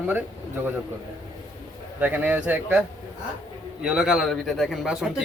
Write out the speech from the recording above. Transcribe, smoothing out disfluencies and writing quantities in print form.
নম্বরে যোগাযোগ করবেন। দেখেন এই হচ্ছে একটা ইয়েলো কালারের ভিতরে, দেখেন বাসন্তী।